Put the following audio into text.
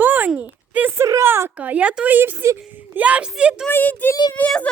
Тоні, ти срака! Я всі твої телевізори.